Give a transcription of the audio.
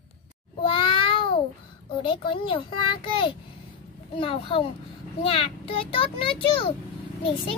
Wow, ở đây có nhiều hoa ghê, màu hồng nhạt tươi tốt nữa chứ. Mình sẽ